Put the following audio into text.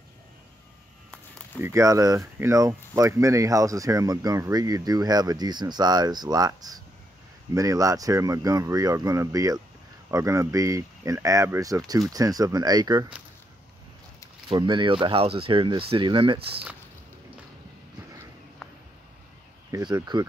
You gotta, you know, like many houses here in Montgomery, you do have a decent sized lots. Many lots here in Montgomery are gonna be an average of 0.2 of an acre for many of the houses here in this city limits. Here's a quick